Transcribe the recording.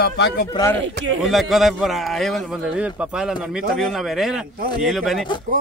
Papá a comprar una cosa por ahí donde vive el papá de la Normita, había una vereda y él lo venía.